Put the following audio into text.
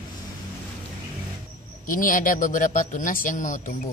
Ini ada beberapa tunas yang mau tumbuh.